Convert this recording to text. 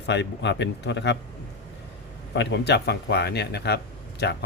ไฟเป็นโทษนะครับ ฝั่งที่ผมจับฝั่งขวาเนี่ยนะครับจาก